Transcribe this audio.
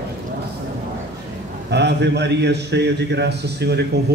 Ave Maria, cheia de graça, o Senhor é convosco.